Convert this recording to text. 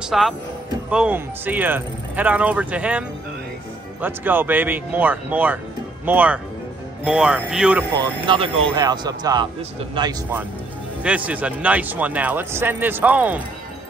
Stop. Boom. See ya. Head on over to him. Let's go, baby. More, more, more, more. Beautiful. Another gold house up top. This is a nice one. This is a nice one now. Let's send this home.